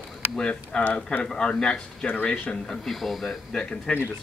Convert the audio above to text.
With kind of our next generation of people that continue to.